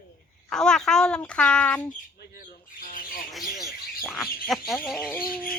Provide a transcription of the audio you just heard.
เขาว่าเขารำคาญ ไม่ใช่รำคาญออกเรื่อย จ้ะ